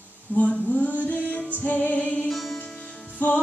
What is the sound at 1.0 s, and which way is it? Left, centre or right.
Music, left.